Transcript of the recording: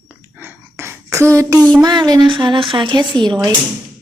คือดีมากเลยนะคะ ราคาแค่400